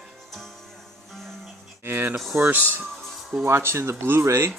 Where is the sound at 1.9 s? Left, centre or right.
Right.